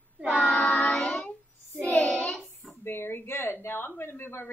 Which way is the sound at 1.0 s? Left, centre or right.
Left.